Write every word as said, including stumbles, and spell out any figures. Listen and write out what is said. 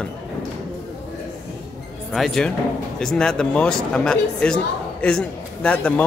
Right, June? Isn't that the most amount? Isn't isn't that the most?